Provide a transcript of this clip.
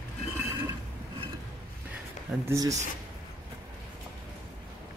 And this is